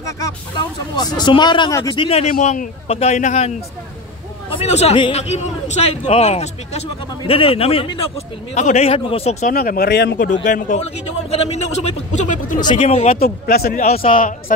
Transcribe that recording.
Kapalahom sa mua. Sumara nga gidinay nimo ang pagkainahan. Paminaw sa ang imong side ko, kas pikas wa ka maminaw. Dili, naminaw ko Pilmiro. Ako dayhat mo ko soksona kay magarian mo ko dugay mo ko. Lagi jawa ka naminaw usa may pagtulog. Sige mo ko atog plaza ni sa.